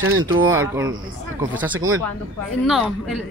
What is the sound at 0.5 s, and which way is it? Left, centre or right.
A woman's voice, centre.